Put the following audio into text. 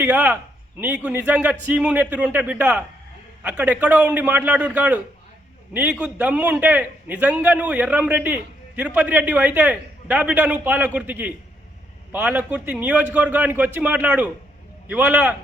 నీకు నిజంగా చీము నెత్తురు ఉంటే బిడ్డ అక్కడెక్కడో ఉండి మాట్లాడు కాడు. నీకు దమ్ముంటే నిజంగా నువ్వు ఎర్రంరెడ్డి తిరుపతి రెడ్డి అయితే దా బిడ్డ నువ్వు పాలకుర్తి నియోజకవర్గానికి వచ్చి మాట్లాడు. ఇవాళ.